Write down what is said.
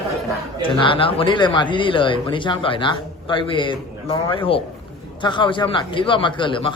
ชนะ ชนะนะ วันนี้เลยมาที่นี่เลย วันนี้ช่างต่อยนะ ต่อยเวท106ถ้าเข้าชั่งน้ำหนักคิดว่ามาเกินหรือมา